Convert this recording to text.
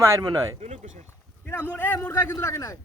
মায়ের মনে হয়। এরা মোর গায়ে কিন্তু লাগে নাই।